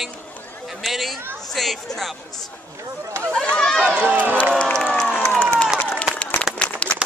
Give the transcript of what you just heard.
And many safe travels.